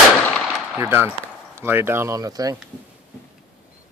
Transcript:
You're done. Lay it down on the thing.